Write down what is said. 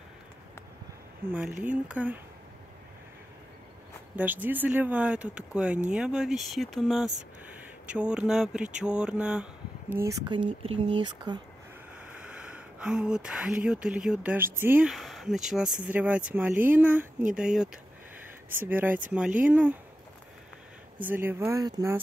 Малинка. Дожди заливают. Вот такое небо висит у нас. Черное-причерное. Низко, принизко. Вот, льют и льют дожди. Начала созревать малина. Не дает собирать малину. Заливают нас.